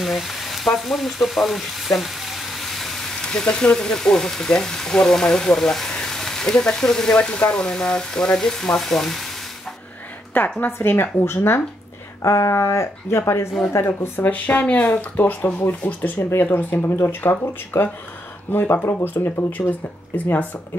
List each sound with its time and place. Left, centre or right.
0.0 s speech: centre
10.6 s speech: left
12.2 s speech: left
14.3 s speech: left
20.2 s speech: left